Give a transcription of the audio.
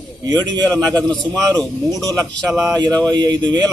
7,000 నగదును సుమారు 3,25,000.